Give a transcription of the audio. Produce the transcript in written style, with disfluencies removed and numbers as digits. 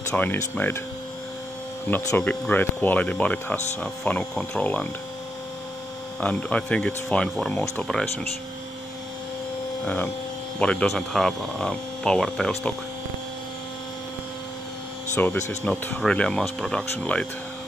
Chinese made, not so great quality, but it has Fanuc control and I think it's fine for most operations. But it doesn't have a power tailstock, so this is not really a mass production lathe.